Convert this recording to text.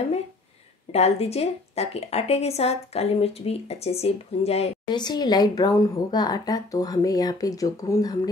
में डाल दीजिए ताकि आटे के साथ काली मिर्च भी अच्छे से भुन जाए। जैसे ही लाइट ब्राउन होगा आटा तो हमें यहाँ पे जो गूंद हमने